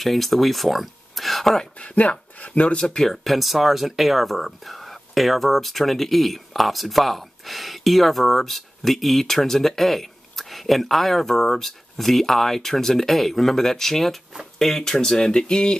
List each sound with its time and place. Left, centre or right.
0.0 s speech: centre
1.6 s speech: left
2.8 s speech: centre
3.3 s speech: centre